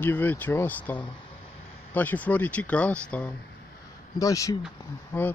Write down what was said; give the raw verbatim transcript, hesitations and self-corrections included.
Ghiveciul ăsta, da și floricica asta, da și...